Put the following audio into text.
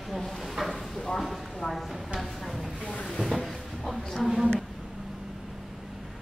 The artist lies the first time in 4 years.